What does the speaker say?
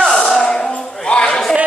All right.